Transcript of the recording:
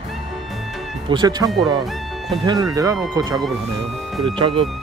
보세 창고라 컨테이너를 내려놓고 작업을 하네요. 그래서 작업.